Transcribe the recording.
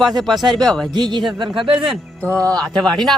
પાસે 50 રૂપિયા વધી ગઈ છે, તને ખબર છે ને? તો હાથે વાઢી નાખ.